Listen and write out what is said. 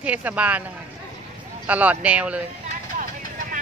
เทศบาลนะคะ ตลอดแนวเลย